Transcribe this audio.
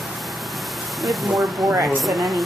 We have more borax than anything.